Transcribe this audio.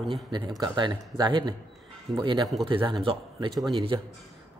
Nhé. Đây này, em cạo tay này, ra hết này. Nhưng bọn em không có thời gian làm dọn. Đấy, chưa bác nhìn thấy chưa?